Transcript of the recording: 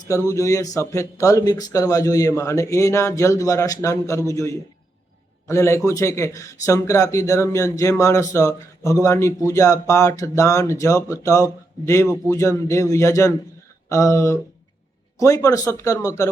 કરવું જોઈએ, સફેદ તલ મિક્સ કરવા જોઈએ એમાં, અને એના જલ દ્વારા સ્નાન કરવું જોઈએ. અને લખ્યું છે કે સંક્રાંતિ દરમિયાન જે માણસ ભગવાનની પૂજા પાઠ, દાન, જપ, તપ, દેવ પૂજન, દેવ યજન, કોઈ પણ સત્કર્મ કરવા.